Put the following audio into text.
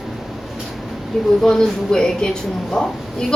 그리고 이거는 누구에게 주는 거. 이거.